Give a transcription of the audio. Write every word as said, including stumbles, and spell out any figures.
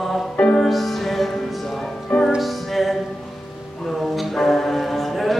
A person's a person, no matter.